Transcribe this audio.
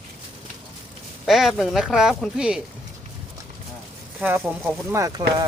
แป๊บหนึ่งนะครับคุณพี่ ครับผมขอบคุณมากครับ